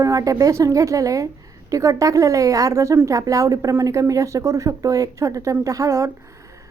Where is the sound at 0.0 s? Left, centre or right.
Right.